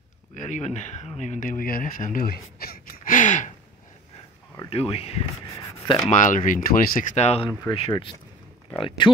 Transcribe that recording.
We got even, I don't even think we got FM, do we? Or do we? What's that mileage reading? 26,000? I'm pretty sure it's probably 2.